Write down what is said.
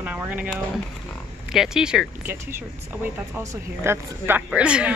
Now we're going to go get t-shirts. Get t-shirts. Oh wait, that's also here. That's backwards.